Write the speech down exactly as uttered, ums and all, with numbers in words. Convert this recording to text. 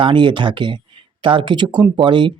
দাঁড়িয়ে থাকে। তার কিছুক্ষণ পরেই।